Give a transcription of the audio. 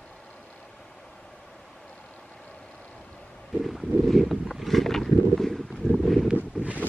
(no speech)